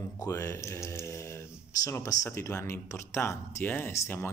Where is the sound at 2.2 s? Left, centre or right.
Left.